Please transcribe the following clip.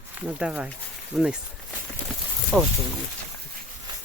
Ну давай, вниз. От умничка.